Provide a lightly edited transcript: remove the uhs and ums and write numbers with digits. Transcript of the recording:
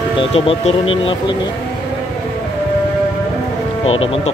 Kita coba turunin leveling ya. Oh, udah mentok.